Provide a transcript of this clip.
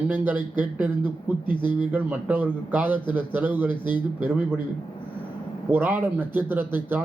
எண்ணங்களை கேட்டறிந்து பூர்த்தி செய்வீர்கள். மற்றவர்களுக்காக சில செலவுகளை செய்து பெருமைப்படுவீர்கள். பூராடம் நட்சத்திரத்தை.